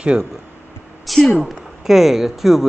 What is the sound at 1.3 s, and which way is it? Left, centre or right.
Speech, centre.